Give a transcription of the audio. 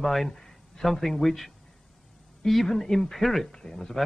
Something which even empirically, and as a matter